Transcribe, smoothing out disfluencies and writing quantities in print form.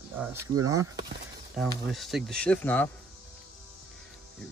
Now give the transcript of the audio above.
Screw it on. Now let's take the shift knob. Here.